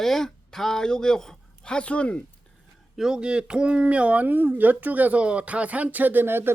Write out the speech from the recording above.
다 여기 화순 여기 동면 이쪽에서 다 산채된 애들.